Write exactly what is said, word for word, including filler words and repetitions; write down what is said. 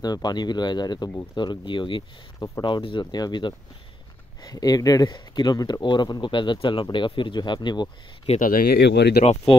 पानी भी लगाए जा रहे तो भूख तो लगी होगी, तो फटाफट चलते हैं। अभी तक एक डेढ़ किलोमीटर और अपन को पैदल चलना पड़ेगा, फिर जो है अपने वो खेत आ जाएंगे। एक बार इधर आप।